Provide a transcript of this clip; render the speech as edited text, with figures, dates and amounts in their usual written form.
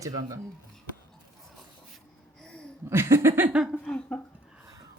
방금.